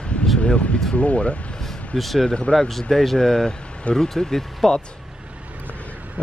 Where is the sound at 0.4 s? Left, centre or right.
Left.